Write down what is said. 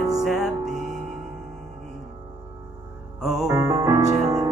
As I've been. Oh, I'm jealous.